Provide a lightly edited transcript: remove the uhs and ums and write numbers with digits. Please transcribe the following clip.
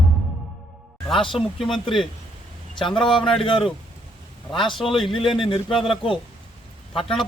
రాష్ట్ర ముఖ్యమంత్రి చంద్రబాబు నాయుడు గారు రాష్ట్రంలో ఇల్లు లేని నిరుపేదలకు పట్టణ